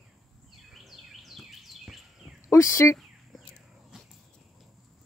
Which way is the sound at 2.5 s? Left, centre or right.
Left.